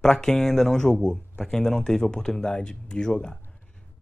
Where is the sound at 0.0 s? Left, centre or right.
Centre.